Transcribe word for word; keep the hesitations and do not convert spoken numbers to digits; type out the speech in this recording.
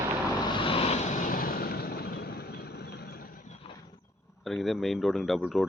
பாருங்க, இதே மெயின் ரோடுங்க, டபுள் ரோடு.